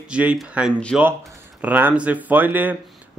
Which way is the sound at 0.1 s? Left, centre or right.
Centre.